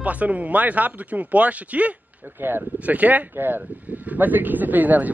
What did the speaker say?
Passando mais rápido que um Porsche aqui? Eu quero. Você quer? Quero. Mas o que você fez nela de